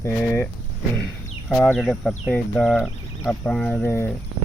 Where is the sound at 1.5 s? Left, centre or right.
Centre.